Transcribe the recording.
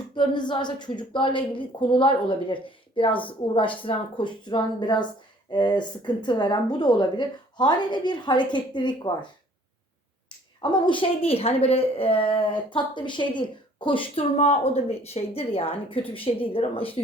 Çocuklarınız varsa çocuklarla ilgili konular olabilir. Biraz uğraştıran, koşturan, biraz sıkıntı veren bu da olabilir. Hanede bir hareketlilik var. Ama bu şey değil. Hani böyle tatlı bir şey değil. Koşturma o da bir şeydir ya. Hani kötü bir şey değildir ama işte.